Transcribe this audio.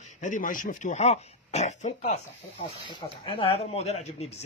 هذه ماهيش مفتوحة. في القاصح في القاصح في القاصح. أنا هذا الموديل عجبني بزاف.